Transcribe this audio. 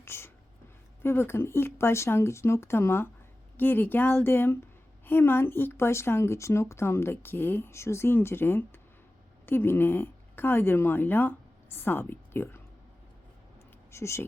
3 ve bakın ilk başlangıç noktama geri geldim. Hemen ilk başlangıç noktamdaki şu zincirin dibine kaydırmayla sabitliyorum. Şu şekilde.